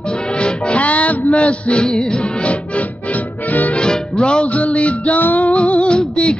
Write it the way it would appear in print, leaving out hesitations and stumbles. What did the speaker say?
Have mercy. Rosalie, don't.